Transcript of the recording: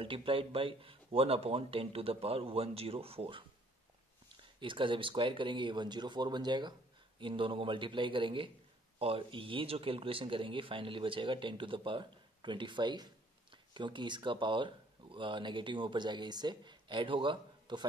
Multiplied by 1 upon 10 to the power 104। इसका जब square करेंगे ये 104 बन जाएगा। इन दोनों को मल्टीप्लाई करेंगे और ये जो कैलकुलेशन करेंगे फाइनली बचेगा 10 to the power 25, क्योंकि इसका पावर नेगेटिव में ऊपर जाएगा, इससे ऐड होगा। तो।